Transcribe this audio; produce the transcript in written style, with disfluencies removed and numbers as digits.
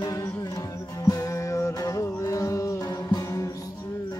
Yaralıyam üstüme.